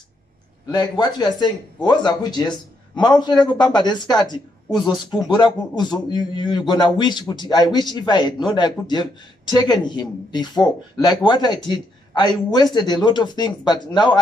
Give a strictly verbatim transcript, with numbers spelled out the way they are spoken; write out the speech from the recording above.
Like what you are saying, woza kuJesu. Mawuhlele kubamba lesikhathi uzosikhumbula, ku- uzo- you- you- you're gonna wish ukuthi, "I wish if I had known, I could have taken him before." Like what I did, I wasted a lot of things, but now.